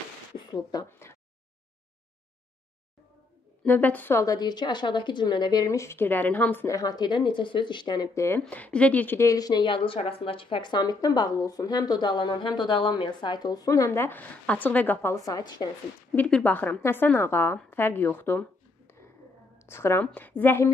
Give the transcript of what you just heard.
Üslubda. Növbəti sualda deyir ki, aşağıdakı cümlədə verilmiş fikirlərin hamısını əhatə edən neçə söz işlənibdir? Bizə deyir ki, deyilişlə yazılış arasındakı fərq samitlə bağlı olsun, həm dodaqlanan, həm dodaqlanmayan sait olsun, həm də açıq və qapalı sait işlənsin. Bir-bir baxıram. Həsən ağa, fərq yoxdur. Çıxıram. Zəhimli.